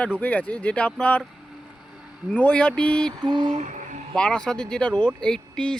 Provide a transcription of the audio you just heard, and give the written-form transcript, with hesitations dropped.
ঢুকে গেছে, যেটা আপনার নৈহাটি টু বারাসাতের যেটা রোড 80।